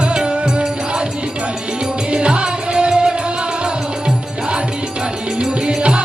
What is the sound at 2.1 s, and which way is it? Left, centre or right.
Music, right.